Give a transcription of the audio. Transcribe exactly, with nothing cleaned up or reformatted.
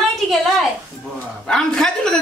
हटि गेलै। आम खा दियौ ने।